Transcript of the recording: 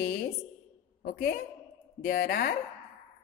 Okay, there are.